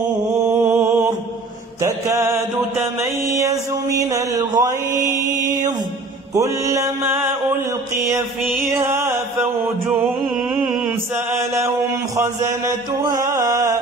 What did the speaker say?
تكاد تميز من الغيظ، كلما ألقي فيها فوج سألهم خزنتها.